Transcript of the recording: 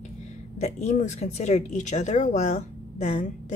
The emus considered each other a while, then the